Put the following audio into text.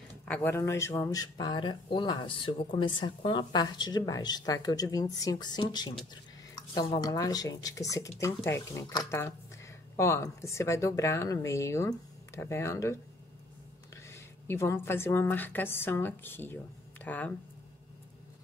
Agora, nós vamos para o laço. Eu vou começar com a parte de baixo, tá? Que é o de 25 centímetros. Então, vamos lá, gente, que esse aqui tem técnica, tá? Ó, você vai dobrar no meio, tá vendo? E vamos fazer uma marcação aqui, ó, tá?